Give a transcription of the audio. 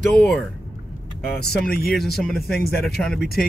Some of the years and some of the things that are trying to be taken.